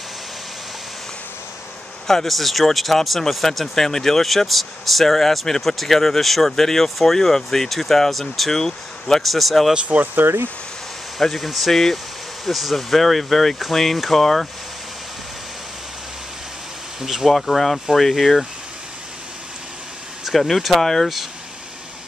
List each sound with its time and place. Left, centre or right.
2.0 s speech: centre
9.8 s speech: right
10.2 s speech: right
11.1 s speech: centre
17.0 s speech: centre
20.2 s speech: centre